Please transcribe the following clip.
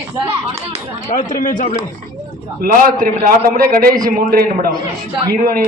Last 3 minutes play. Last 3 minute ஆட்டம் முடிய கடைசி 3 நிமிடம். இரு அணி.